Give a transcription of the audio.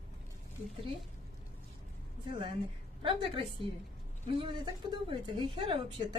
І три зелених. Правда красиві? Мені вони так подобаються. Гейхера взагалі.